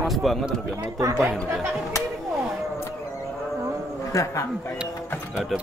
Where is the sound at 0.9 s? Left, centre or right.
Right.